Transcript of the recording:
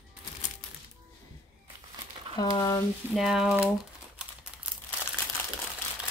Now,